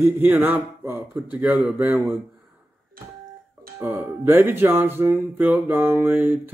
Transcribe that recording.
He and I put together a band with Davey Johnson, Philip Donnelly,